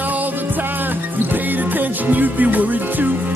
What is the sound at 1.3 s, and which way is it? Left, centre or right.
Music, right.